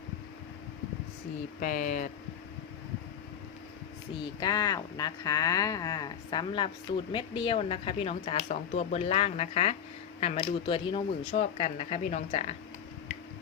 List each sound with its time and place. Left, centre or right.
1.6 s speech: left
4.2 s speech: centre